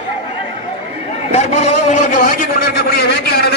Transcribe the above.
தற்போது உங்களுக்கு வழங்கிக் கொண்டிருக்கக்கூடிய வேட்டியானது.